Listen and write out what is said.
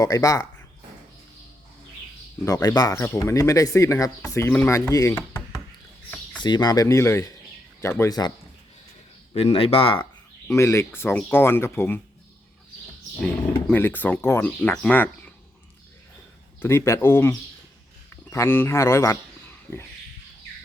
อกไอ้บ้า ดอกไอ้บ้าครับผมอันนี้ไม่ได้ซีดนะครับ สีมันมาอย่างนี้เอง สีมาแบบนี้เลย จากบริษัท เป็นไอ้บ้าแม่เหล็กสองก้อนครับผม นี่แม่เหล็กสองก้อนหนักมาก ตัวนี้8โอห์ม1,500 วัตต์